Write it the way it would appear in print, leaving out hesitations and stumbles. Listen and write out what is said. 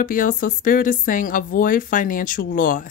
So Spirit is saying avoid financial loss.